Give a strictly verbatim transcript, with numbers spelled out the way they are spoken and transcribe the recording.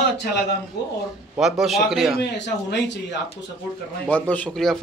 अच्छा लगा हमको और बहुत बहुत शुक्रिया। में ऐसा होना ही चाहिए, आपको सपोर्ट करना ही। बहुत बहुत शुक्रिया।